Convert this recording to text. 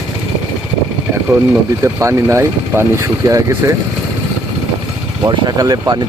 এখন নদীতে পানি নাই, পানি শুকিয়ে গেছে। বর্ষাকালে পানি।